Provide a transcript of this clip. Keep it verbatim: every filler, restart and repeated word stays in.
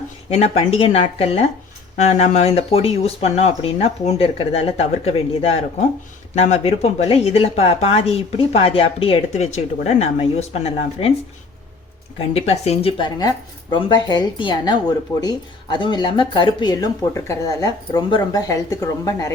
ஏன்னா பண்டிகை நாட்களில் நம்ம இந்த பொடி யூஸ் பண்ணோம் அப்படின்னா பூண்டு இருக்கிறதால தவிர்க்க வேண்டியதாக இருக்கும். நம்ம விருப்பம் போல் இதில் பா பாதி இப்படி பாதி அப்படி எடுத்து வச்சுக்கிட்டு கூட நம்ம யூஸ் பண்ணலாம் ஃப்ரெண்ட்ஸ். கண்டிப்பாக செஞ்சு பாருங்கள். ரொம்ப ஹெல்த்தியான ஒரு பொடி. அதுவும் இல்லாமல் கருப்பு எள்ளும் போட்டிருக்கிறதால ரொம்ப ரொம்ப ஹெல்த்துக்கு ரொம்ப நிறைய.